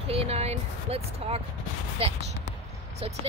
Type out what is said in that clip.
K9, let's talk fetch. So today